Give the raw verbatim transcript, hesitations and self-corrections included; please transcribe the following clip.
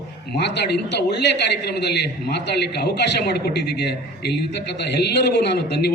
ಮಾತಾಡಿ ಇಂಥ ಒಳ್ಳೆಯ ಕಾರ್ಯಕ್ರಮದಲ್ಲಿ ಮಾತಾಡಲಿಕ್ಕೆ ಅವಕಾಶ ಮಾಡಿಕೊಟ್ಟಿದ್ದಕ್ಕೆ ಇಲ್ಲಿರ್ತಕ್ಕಂಥ ಎಲ್ಲರಿಗೂ ನಾನು ಧನ್ಯವಾದ.